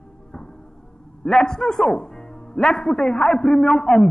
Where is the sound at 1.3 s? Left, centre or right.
Centre.